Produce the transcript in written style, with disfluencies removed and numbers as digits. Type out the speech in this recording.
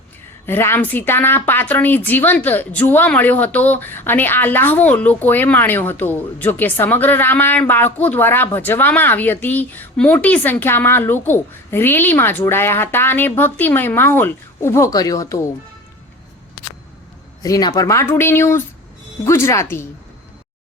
રામ સીતાના પાત્રની જીવંત જોવા મળ્યો હતો અને આ લાહવો લોકોએ માણ્યો હતો. જો કે સમગ્ર રામાયણ બાળકો દ્વારા ભજવવામાં આવી હતી. મોટી સંખ્યામાં લોકો રેલીમાં જોડાયા હતા અને ભક્તિમય માહોલ ઊભો કર્યો હતો. Reena Parmar, today news Gujarati.